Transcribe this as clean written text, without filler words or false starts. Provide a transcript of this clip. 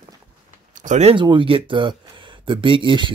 So then's where we get the big issue.